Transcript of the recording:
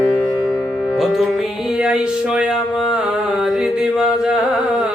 ও তুমি আইসো আমার দিমাজা।